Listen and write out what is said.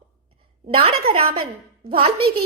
நாடகராமன் Valmiki.